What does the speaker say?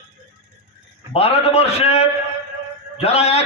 ভারতবর্ষে যারা এক